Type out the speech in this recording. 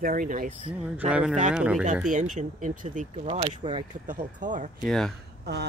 Very nice. Yeah, we're driving around over here. We got the engine into the garage where I took the whole car. Yeah.